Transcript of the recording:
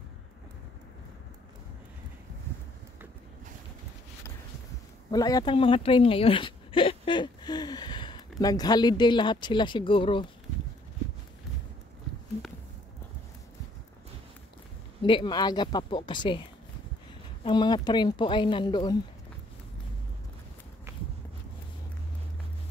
Wala yatang mga train ngayon. Nag-holiday lahat sila siguro. Hindi, maaga pa po kasi. Ang mga train po ay nandoon.